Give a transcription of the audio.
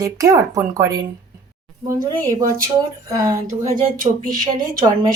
দেবকে অর্পণ করেন। বন্ধুরা, এবছর 2024 সালে।